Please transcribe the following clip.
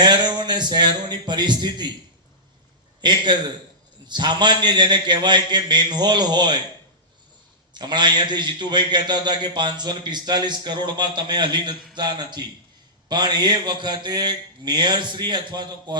શહેરો અને શહેરોની પરિસ્થિતિ એક સામાન્ય જેને કહેવાય કે મેનહોલ હોય. હમણાં અહીંયાથી જીતુભાઈ કહેતા હતા કે 545 કરોડમાં તમે હલી નતા નથી, પણ એ વખતે મેયરશ્રી અથવા તો